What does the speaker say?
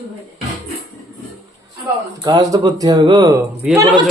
কাজ তো করতে হবে গো, বিয়ে করেছো।